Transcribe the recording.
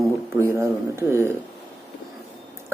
முற்படுகிறார் வந்துட்டு.